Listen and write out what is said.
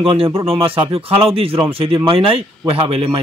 Gonj ni brouh no ma saphi ou, khalau di, jrom soi di, mainai, waiha bai le mai.